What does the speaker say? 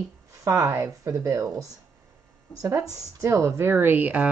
5 for the Bills. So that's still a very